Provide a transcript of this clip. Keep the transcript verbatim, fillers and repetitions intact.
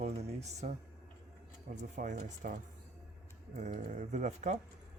Wolne miejsce. Bardzo fajna jest ta yy, wylewka.